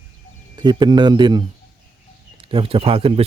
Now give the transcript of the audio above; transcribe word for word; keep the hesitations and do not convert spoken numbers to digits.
ที่เป็นเนินดิน เดี๋ยวจะพาขึ้นไป